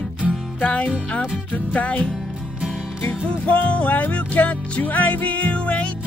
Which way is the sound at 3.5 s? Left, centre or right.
Left.